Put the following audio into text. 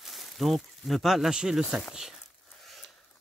Donc, ne pas lâcher le sac.